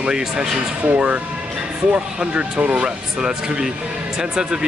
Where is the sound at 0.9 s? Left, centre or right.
Right.